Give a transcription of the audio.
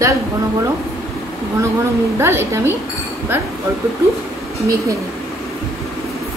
ডাল ঘন ঘন ঘন ঘন মুগ ডাল, এটা আমি এবার অল্প একটু মেখে নিই।